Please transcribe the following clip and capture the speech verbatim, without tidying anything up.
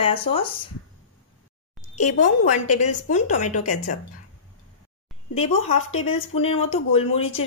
Sauce এবং one table spoon tomato ketchup. দেবো half table স্পুনের মতো গোলমরিচের।